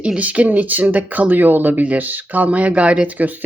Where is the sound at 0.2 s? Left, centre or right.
Right.